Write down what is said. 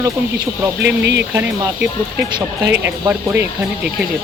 রকম কিছু প্রবলেম নেই। এখানে মাকে প্রত্যেক সপ্তাহে একবার করে এখানে দেখে যেতে।